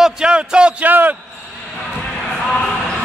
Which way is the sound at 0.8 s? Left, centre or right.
Right.